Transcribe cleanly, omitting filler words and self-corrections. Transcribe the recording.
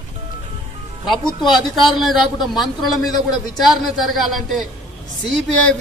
ప్రభుత్వ అధికారులే కాకుండా మంత్రుల మీద కూడా విచారణ జరగాలంటే సిబిఐ.